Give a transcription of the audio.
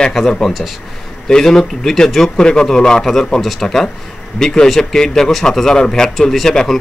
1050। তো এই জন্য দুইটা যোগ করে কত হলো? 8050 টাকা। বিক্রয় হিসাব ক্রেডিট দেখো 7000, আর ভ্যাট চলতি হিসাব এখন।